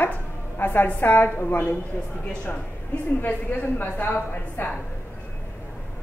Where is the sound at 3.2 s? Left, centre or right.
Left.